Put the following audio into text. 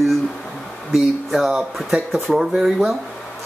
protect the floor very well.